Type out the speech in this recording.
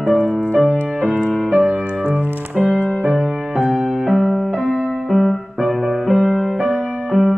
(no speech)